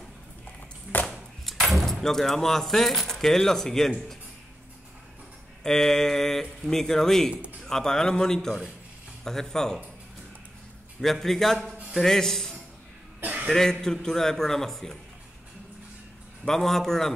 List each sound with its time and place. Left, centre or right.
1.4 s keys jangling: centre
2.0 s speech: centre
5.6 s speech: centre
11.0 s a man's voice: centre
13.2 s a sound: right
13.5 s speech: centre
16.4 s speech: centre